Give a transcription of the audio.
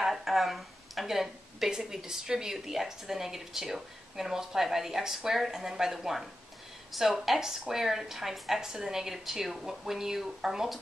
I'm going to basically distribute the x to the negative 2. I'm going to multiply it by the x squared and then by the 1. So x squared times x to the negative 2, when you are multiplying